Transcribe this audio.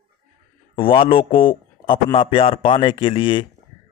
वालों को अपना प्यार पाने के लिए।